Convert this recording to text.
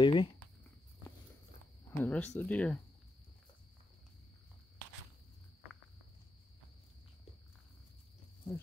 Baby. The rest of the deer.